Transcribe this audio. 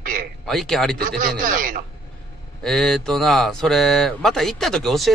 あ、意見ありって出てんねんな。それ、また行った時教え